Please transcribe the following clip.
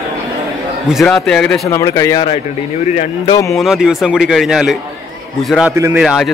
ഗുജറാത്ത് ഏകദേശം നമ്മൾ കഴിയാറായിട്ടുണ്ട്. ഇനി ഒരു 2-3 ദിവസം കൂടി കഴിഞ്ഞാൽ ഗുജറാത്തിൽ നിന്ന്.